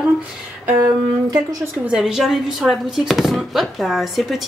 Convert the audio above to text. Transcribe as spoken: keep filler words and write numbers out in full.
Euh, quelque chose que vous avez jamais vu sur la boutique, ce sont hop là, ces petits